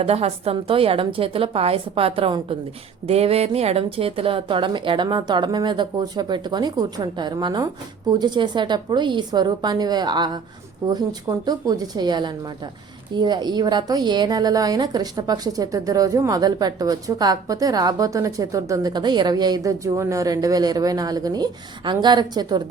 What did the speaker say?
హస్తంతో ఎడమ చేతిలో పాయస పాత్ర ఉంటుంది. దేవేరిని ఎడమ చేతిలో ఎడమ తొడమ మీద కూర్చోపెట్టుకొని కూర్చుంటారు. మనం పూజ చేసేటప్పుడు ఈ స్వరూపాన్ని ఊహించుకుంటూ పూజ చేయాలన్నమాట. ఈ వ్రతం ఏ నెలలో అయినా కృష్ణపక్ష చతుర్థి రోజు మొదలు పెట్టవచ్చు. కాకపోతే రాబోతున్న చతుర్థి ఉంది కదా, 25 జూన్ 2024ని అంగారక చతుర్థి.